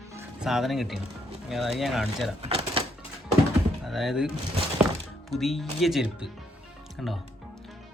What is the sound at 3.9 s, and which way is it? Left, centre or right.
Speech, centre.